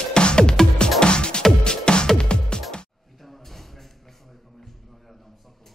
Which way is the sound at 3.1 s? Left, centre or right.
Centre.